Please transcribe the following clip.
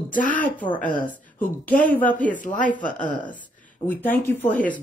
Died for us, who gave up his life for us. We thank you for his